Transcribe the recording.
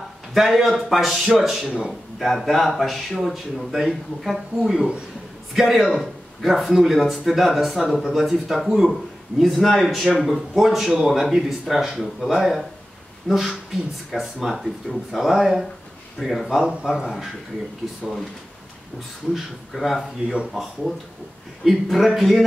Дает пощечину. Да-да, пощечину, да и какую! Сгорел граф Нулин от стыда, досаду проглотив такую. Не знаю, чем бы кончил он, обидой страшную пылая, но шпиц косматый вдруг залая прервал параши крепкий сон. Услышав граф ее походку и проклиная.